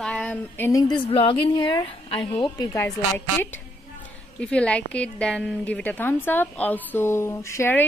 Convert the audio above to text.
I am ending this vlog in here. I hope you guys like it. If you like it, then give it a thumbs up. Also share it.